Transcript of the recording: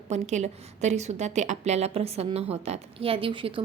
अर्पण केलं तरीसुद्धा ते आपल्याला प्रसन्न होतात. या दिवशी.